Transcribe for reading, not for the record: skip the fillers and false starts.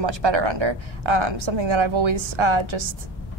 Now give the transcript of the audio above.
Much better under. Something that I've always just